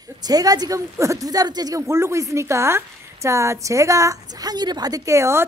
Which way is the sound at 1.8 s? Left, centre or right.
Right.